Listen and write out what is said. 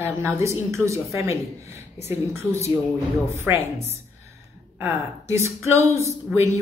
Now this includes your family. This includes your friends. Disclose when you